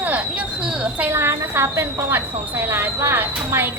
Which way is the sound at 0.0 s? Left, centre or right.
Right.